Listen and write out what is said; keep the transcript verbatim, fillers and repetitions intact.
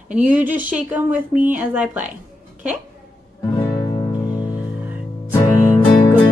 And you just shake them with me as I play, okay? Twinkle.